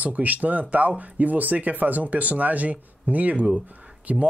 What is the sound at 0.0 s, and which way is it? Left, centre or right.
Speech, right.